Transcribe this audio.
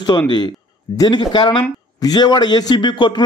దీనికి కారణం విజయవాడ ఏసీబీ కోర్టులో.